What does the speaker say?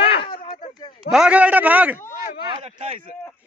भाग बेटा भाग। 28।